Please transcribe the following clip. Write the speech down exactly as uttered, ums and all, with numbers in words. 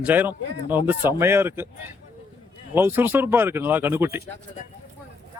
அஞ்சாயிரம். நல்லா வந்து செம்மையாக இருக்குது. நல்லா சுறுசுறுப்பாக இருக்குது. நல்லா கண்ணுக்குட்டி.